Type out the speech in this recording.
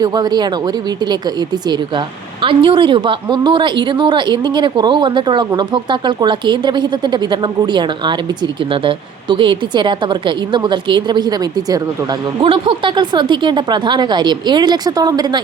രൂപ വരെയാണ് ഒരു വീട്ടിലേക്ക് എത്തിച്ചേരുക. 500 രൂപ, 300, 200 എന്നിങ്ങനെ കുറവ് വന്നിട്ടുള്ള ഗുണഭോക്താക്കൾക്കുള്ള കേന്ദ്രവിഹിതത്തിന്റെ വിതരണം കൂടിയാണ് ആരംഭിച്ചിരിക്കുന്നത്. തുക എത്തിച്ചേരാത്തവർക്ക് ഇന്ന് മുതൽ കേന്ദ്രവിഹിതം എത്തിച്ചേർന്ന് തുടങ്ങും. ഗുണഭോക്താക്കൾ ശ്രദ്ധിക്കേണ്ട പ്രധാന കാര്യം, 7 ലക്ഷത്തോളം വരുന്ന